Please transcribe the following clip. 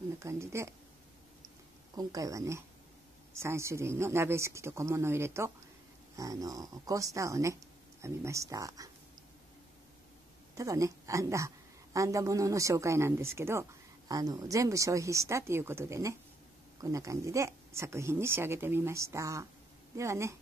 こんな感じで今回はね、3種類の鍋敷きと小物入れとコースターをね編みました。ただね、編んだものの紹介なんですけど、全部消費したということでね、こんな感じで作品に仕上げてみました。ではね。